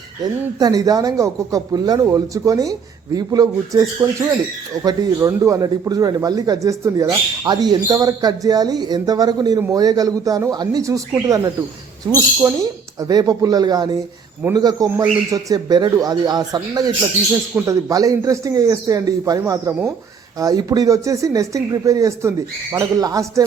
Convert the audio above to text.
ఎంత నిదానంగా ఒక్కొక్క పుల్లను ఒలుచుకొని వీపులో గుచ్చేసుకొని చూడండి, 1 2 అన్నట్టు. ఇప్పుడు చూడండి మళ్ళీ కట్ చేస్తుంది కదా, అది ఎంతవరకు కట్ చేయాలి, ఎంతవరకు నేను మోయగలుగుతాను అన్నీ చూసుకుంటుంది అన్నట్టు. చూసుకొని వేప పుల్లలు కానీ మునుగ కొమ్మల నుంచి వచ్చే బెరడు అది ఆ సన్నగా ఇట్లా తీసేసుకుంటుంది. భలే ఇంట్రెస్టింగ్గా చేస్తాయండి ఈ పని మాత్రము. ఇప్పుడు ఇది వచ్చేసి నెస్టింగ్ ప్రిపేర్ చేస్తుంది. మనకు లాస్ట్ టైం.